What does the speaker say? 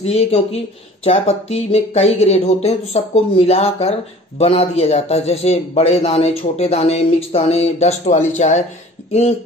इसलिए क्योंकि चाय पत्ती में कई ग्रेड होते हैं तो सबको मिलाकर बना दिया जाता है, जैसे बड़े दाने, छोटे दाने, मिक्स दाने, डस्ट वाली चाय, इन।